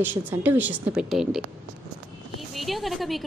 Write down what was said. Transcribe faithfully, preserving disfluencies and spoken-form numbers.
అంటూ విషెస్ని పెట్టేయండి. ఈ వీడియో కనుక మీకు.